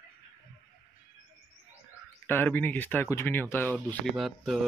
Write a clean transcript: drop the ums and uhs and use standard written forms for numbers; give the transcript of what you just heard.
Tyre भी नहीं घिसता है, कुछ भी नहीं होता है। और दूसरी बात,